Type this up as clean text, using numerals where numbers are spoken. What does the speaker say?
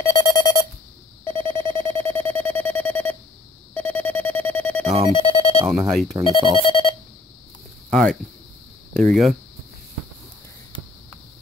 I don't know how you turn this off. Alright, there we go.